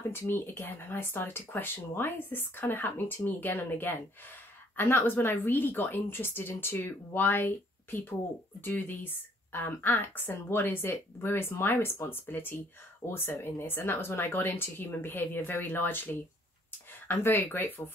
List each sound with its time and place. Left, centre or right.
0.1 s a woman's voice: left